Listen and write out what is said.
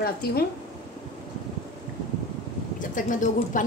बढ़ाती हूँ जब तक मैं दो घूंट पानी।